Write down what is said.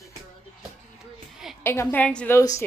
And comparing to those two.